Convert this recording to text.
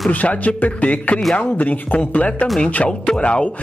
Pro ChatGPT criar um drink completamente autoral.